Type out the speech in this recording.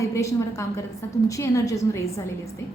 व्हायब्रेशनवर काम करत असता, तुमची एनर्जी अजून रेज झालेली असते.